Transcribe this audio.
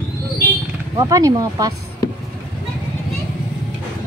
Wa pa ni mga pas.